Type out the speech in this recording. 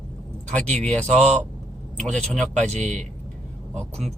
가기 위해서 어제 저녁까지